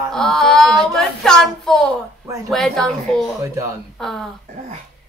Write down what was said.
Oh, we're done for. We're done for. We're done.